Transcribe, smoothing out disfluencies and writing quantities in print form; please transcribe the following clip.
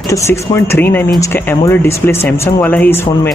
तो 6.39 इंच का AMOLED display Samsung वाला ही इस फोन में।